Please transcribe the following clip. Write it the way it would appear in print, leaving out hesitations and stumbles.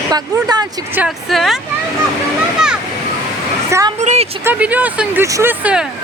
Bak buradan çıkacaksın. Sen burayı çıkabiliyorsun, güçlüsün.